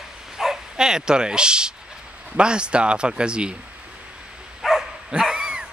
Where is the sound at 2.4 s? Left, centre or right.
Centre.